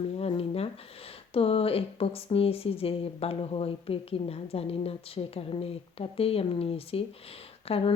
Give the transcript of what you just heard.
আমি আনি না। তো এক বক্স নিয়েছি, যে ভালো হইবে কি না জানি না, সে কারণে একটাতেই আমি নিয়েছি। কারণ।